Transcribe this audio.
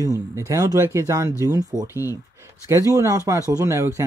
Nintendo Direct is on June 14th. Schedule announced by social networks.